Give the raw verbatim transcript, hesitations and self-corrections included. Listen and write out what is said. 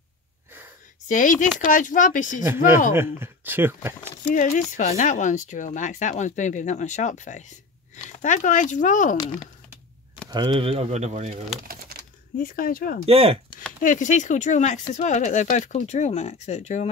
See, this guy's rubbish. It's wrong. Drill Max. You know, this one, that one's Drill Max, that one's Boom Boom, that one's Sharp Face. That guy's wrong. I've got another one here. This guy's wrong. Yeah. Yeah, because he's called Drill Max as well. Look, they're both called Drill Max. Look, Drill Max.